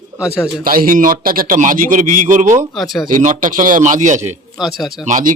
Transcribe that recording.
আচ্ছা আচ্ছা। তাই এই নটটাকে একটা মাদি করে বিক্রি করবো। আচ্ছা আচ্ছা। এই নটটার সঙ্গে আর মাদি আছে। আচ্ছা আচ্ছা। মাদি।